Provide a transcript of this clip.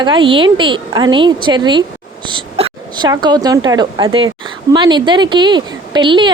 ఏంటి అని cherry shock అవుతుంటాడు. అదే మనిద్దరికి పెళ్ళి.